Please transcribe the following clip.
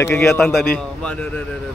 Kegiatan tadi.